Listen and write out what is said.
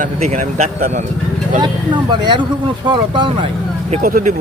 আপনি দেখেন, আমি ডাক্তার মানুষ। এক নম্বর, এর উপরে কোনো সরতাল নাই। কত দিব?